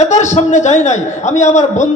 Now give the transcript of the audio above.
নেতার সামনে যাই নাই, আমি আমার বন্ধু।